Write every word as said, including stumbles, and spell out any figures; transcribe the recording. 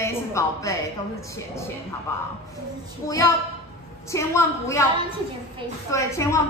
是宝贝，都是钱钱，好不好？不要，千万不要，让钱钱飞走。对，千万。